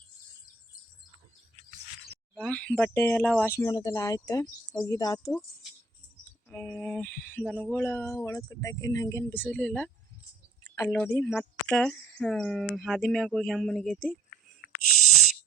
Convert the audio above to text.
ಬಟ್ಟೆ ಎಲ್ಲ ವಾಶ್ ಮಾಡೋದೆಲ್ಲ ಆಯ್ತು, ಒಗಿದಾತು. ದನಗಳು ಒಳಗೆ ಕಟ್ಟಾಕೇನು ಹಂಗೇನು ಬಿಸಿಲಿಲ್ಲ. ಅಲ್ಲಿ ನೋಡಿ, ಮತ್ತೆ ಹಾದಿ ಮ್ಯಾಗ ಹೋಗಿ ಹೆಂಗೆ ಮಣಗೈತಿ.